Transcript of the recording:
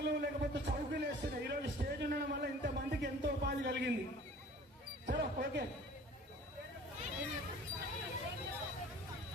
లేకపోతే చౌకీలు వేస్తున్నాయి. ఈరోజు స్టేజ్ ఉండడం వల్ల ఇంతమందికి ఎంతో ఉపాధి కలిగింది. చలో ఓకే.